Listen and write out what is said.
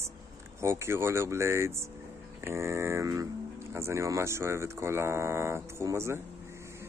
Hockey rollerblades, אז אני ממש אוהב את כל התחום הזה.